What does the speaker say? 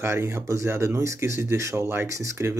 Carinho, rapaziada. Não esqueça de deixar o like, se inscrever.